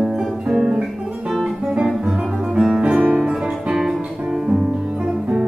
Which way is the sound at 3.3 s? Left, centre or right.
Centre.